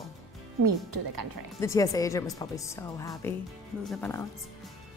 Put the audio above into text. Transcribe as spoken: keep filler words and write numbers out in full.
Me to the country. The T S A agent was probably so happy with those empanadas.